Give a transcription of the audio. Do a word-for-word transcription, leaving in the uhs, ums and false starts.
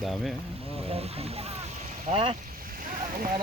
Dami eh. Ha?